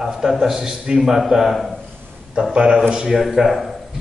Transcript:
Αυτά τα συστήματα τα παραδοσιακά.